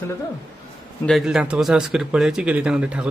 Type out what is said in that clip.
ତ ଯାଇଥିଲି ଦାନ୍ତ ଘଷା ଘଷି କରି ପଳେଇ ଆଇଛି। ଗଲି ତାଙ୍କ ଠାକୁର।